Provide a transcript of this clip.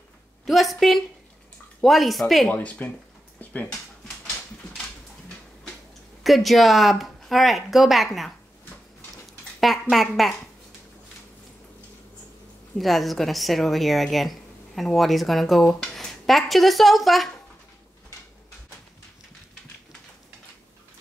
Do a spin. Wally, spin. Wally, spin. Spin. Good job. All right, go back now. Back, back, back. Zaz is going to sit over here again. And Wally's going to go back to the sofa.